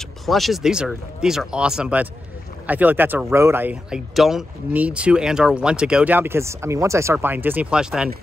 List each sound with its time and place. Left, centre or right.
0.3 s speech: centre